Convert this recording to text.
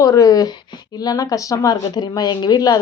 ஒரு இல்லைன்னா கஷ்டமாக இருக்குது தெரியுமா? எங்கள் வீட்டில்.